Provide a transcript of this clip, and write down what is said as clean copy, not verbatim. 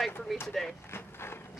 For me today.